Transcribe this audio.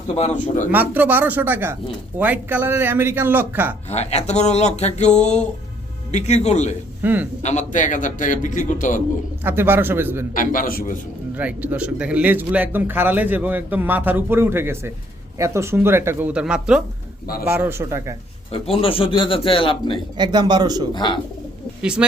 তো 1200 টাকা। মাত্র 1200 টাকা। হোয়াইট কালারের আমেরিকান লক্ষা। হ্যাঁ, এত বড় লক্ষা কেউ বিক্রি করলে আমার তো 1000 টাকা বিক্রি করতে পারবো। আপনি 1200 বেচবেন? আমি 1200 বেচবো। রাইট। দর্শক দেখেন, লেজগুলো একদম খাড়া লেজ এবং একদম মাথার উপরে উঠে গেছে। এত সুন্দর একটা কবুতর মাত্র 1200 টাকায়। ওই 1500 2000 টাকা লাভ নেই। একদম 1200। হ্যাঁ। ইসমাইল।